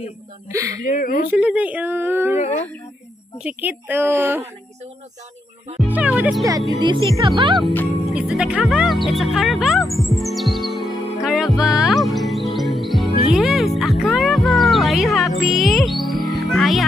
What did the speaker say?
Blur oh. Sila day oh. Sikit oh. So what is that? Did you see carabao? Is it a carabao? It's a carabao? Carabao? Yes, a carabao. Are you happy? Aya.